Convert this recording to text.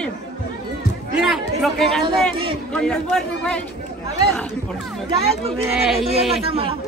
Mira lo que gané con el Borre, güey. A ver, ya es tu la cámara.